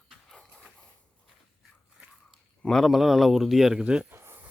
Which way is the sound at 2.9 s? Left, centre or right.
Centre.